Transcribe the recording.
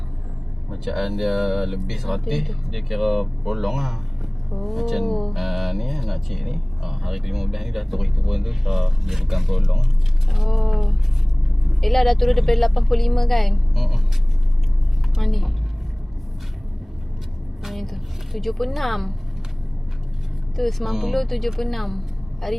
Bacaan dia lebih 100, dia kira prolong lah. Oh. Macam ni anak cik ni, hari ke-15 ni dah terus turun tu, kira dia bukan prolong lah. Oh. Yelah, dah turun daripada 85 kan? Ha ni. Ha ni tu. 76. Tu 90, 76. Hari.